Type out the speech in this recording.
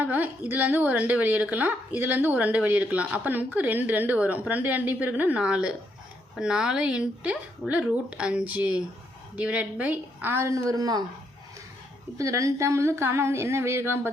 அப்போ இதுலேருந்து ஒரு ரெண்டு வெளியே எடுக்கலாம், இதுலேருந்து ஒரு ரெண்டு வெளியே எடுக்கலாம். அப்போ நமக்கு ரெண்டு ரெண்டு வரும். இப்போ ரெண்டு ரெண்டு பெருக்குன்னா நாலு. இப்போ நாலு இன்ட்டு உள்ள root 5 divide by ஆறுன்னு வருமா? இப்போ இந்த ரெண்டு டேர்ம் வந்து காமனாக வந்து என்ன வெளியே எடுக்கலாம்?